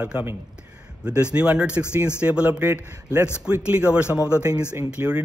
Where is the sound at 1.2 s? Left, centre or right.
Centre.